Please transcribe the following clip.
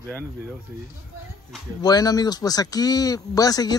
Vean el video, sí. Bueno, amigos, pues aquí voy a seguir.